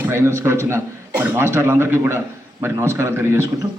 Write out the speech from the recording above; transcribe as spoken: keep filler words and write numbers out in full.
ట్రైనర్స్గా వచ్చిన మరి మాస్టర్లందరికీ కూడా మరి నమస్కారాలు తెలియజేసుకుంటూ.